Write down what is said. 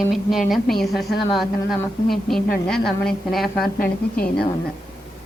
Limited pieces മാത്രം നമുക്ക് കിട്ടിയിട്ടുണ്ട്, നമ്മൾ ഇത്ര എഫേർട്ട് എടുത്ത് ചെയ്തുകൊണ്ട്.